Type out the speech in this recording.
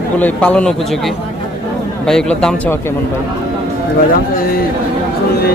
এগুলো পালন উপযোগী। ভাই, এগুলোর দাম চাওয়া কেমন ভাই?